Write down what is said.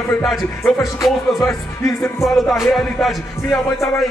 Verdade, eu fecho com os meus versos e sempre falo da realidade. Minha mãe tá lá em